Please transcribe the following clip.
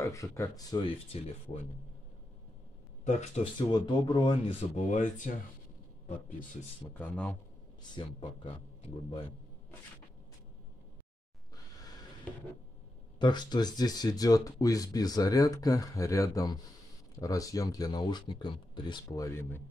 Так же, как все и в телефоне. Так что всего доброго, не забывайте, подписывайтесь на канал. Всем пока, goodbye. Так что здесь идет USB зарядка, рядом разъем для наушников 3,5.